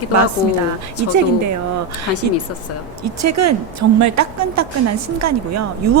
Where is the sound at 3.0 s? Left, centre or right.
Right.